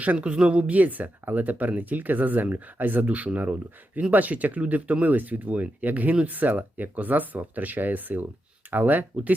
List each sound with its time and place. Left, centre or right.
0.0 s speech: right